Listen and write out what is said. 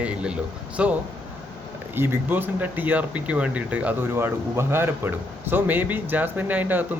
ഇല്ലല്ലോ. സോ ഈ ബിഗ് ബോസിന്റെ TRPക്ക് വേണ്ടിയിട്ട് അത് ഒരുപാട് ഉപകാരപ്പെടും. So may be ജാസ്മിനെ അതിന്റെ അകത്ത്.